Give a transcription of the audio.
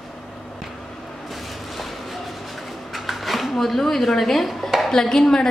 ಮೊದಲು ಇದರೊಳಗೆ plug in.